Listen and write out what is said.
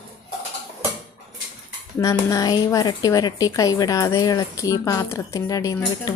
നന്നായി വരട്ടി വരട്ടി കൈവിടാതെ ഇളക്കി പാത്രത്തിന്റെ അടിയിൽ നിന്ന് വിട്ടു.